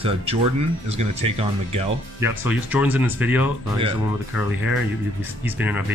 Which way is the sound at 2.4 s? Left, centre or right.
Centre.